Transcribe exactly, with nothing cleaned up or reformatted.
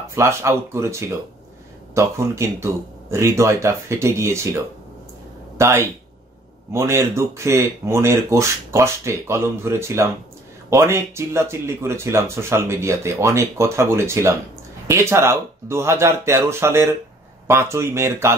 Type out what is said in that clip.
Flush out করেছিল, তখন কিন্তু হৃদয়টা ফেটে গিয়েছিল। তাই মনের দুঃখে, মনের কষ্টে কলম ধরেছিলাম, অনেক চিল্লাচিল্লি করেছিলাম সোশ্যাল মিডিয়াতে, অনেক কথা বলেছিলাম। এছাড়াও দু হাজার তেরো সালের পাঁচই মের কাল।